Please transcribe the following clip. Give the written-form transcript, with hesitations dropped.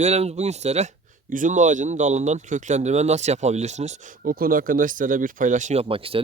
Bugün sizlere üzüm ağacının dalından köklendirme nasıl yapabilirsiniz? O konu hakkında sizlere bir paylaşım yapmak istedim.